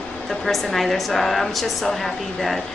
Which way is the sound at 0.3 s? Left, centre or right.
Centre.